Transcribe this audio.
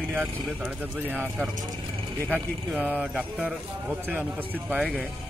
लिए आज सुबह 10:30 बजे यहाँ आकर देखा कि डॉक्टर बहुत से अनुपस्थित पाए गए।